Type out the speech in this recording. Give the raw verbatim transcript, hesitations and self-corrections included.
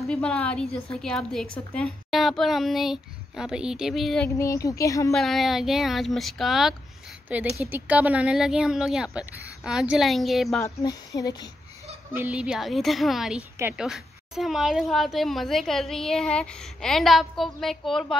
भी बना रही, जैसा कि आप देख सकते हैं। यहाँ पर हमने यहाँ पर ईंटें भी रख दी हैं क्योंकि हम बनाने लगे हैं आज मशकाक। तो ये देखिए टिक्का बनाने लगे हम लोग। यहाँ पर आग जलाएंगे बाद में। ये देखिए बिल्ली भी आ गई थी हमारी कैटो से हमारे साथ मज़े कर रही है। एंड आपको मैं एक और बात।